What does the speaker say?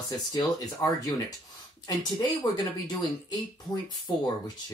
Still is our unit. And today we're going to be doing 8.4, which